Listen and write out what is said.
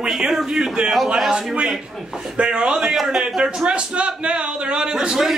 We interviewed them last week. They are on the internet. They're dressed up now. They're not in the studio.